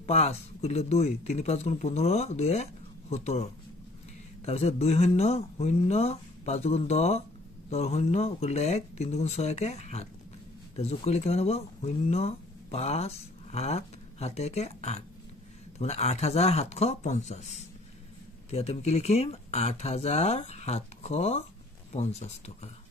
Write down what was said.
5 কৰিলে 2, 3 5 গুণ 15, 2 17। তাৰপিছত 2 0 0, 5 গুণ 10, 10 0 কৰিলে 1, 3 দুগুণ 6 1 7। যোগ কৰিলে কিমান হ'ব? 0 5 7 7 1 8, তাৰমানে 8750। ইয়াতে আমি কি লিখিম? 8750 টকা।